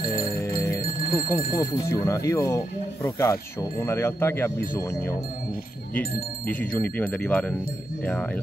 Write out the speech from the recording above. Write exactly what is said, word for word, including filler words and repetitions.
Eh, com- come funziona? Io procaccio una realtà che ha bisogno dieci giorni prima di arrivare.